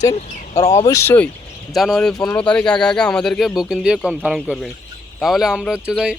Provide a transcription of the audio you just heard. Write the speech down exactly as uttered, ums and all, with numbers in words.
তারা অবশ্যই জানুয়ারির পনেরো তারিখ আগে আগে আমাদেরকে বুকিং দিয়ে কনফার্ম করবেন। তাহলে আমরা হচ্ছে যাই।